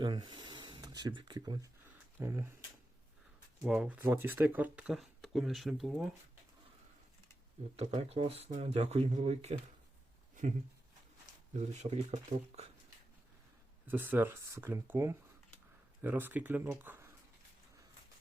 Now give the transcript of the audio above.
Чібіки, по-моєму. Вау, золотистая картка. Такої в мене ще не було. І от така класна. Дякую їм велике. Ще такий карток. СССР з клинком. Еровський клинок.